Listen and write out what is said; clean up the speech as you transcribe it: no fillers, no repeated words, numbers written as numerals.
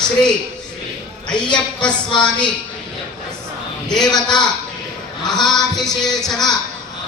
శ్రీ అయ్యప్ప స్వామి దేవత మహాభిషేచన.